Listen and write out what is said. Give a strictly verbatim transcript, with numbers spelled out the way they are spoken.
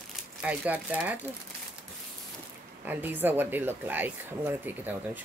I got that. And these are what they look like. I'm gonna take it out and show.